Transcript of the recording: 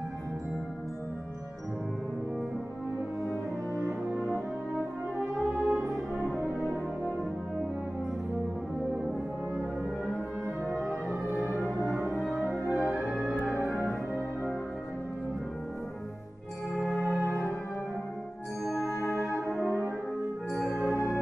(no speech)